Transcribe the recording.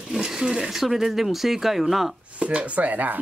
それででも正解よな。そうやな。